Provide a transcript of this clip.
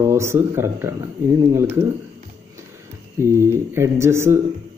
Rose കറക്റ്റാണ്. ഇനി നിങ്ങൾക്ക് ഈ എഡ്ജസ്